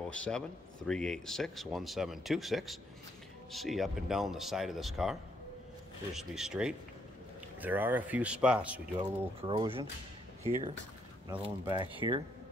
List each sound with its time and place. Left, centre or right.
0.1 s speech: centre
6.1 s speech: centre
11.4 s speech: centre